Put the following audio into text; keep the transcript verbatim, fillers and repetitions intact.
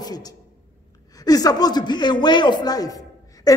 It's supposed to be a way of life.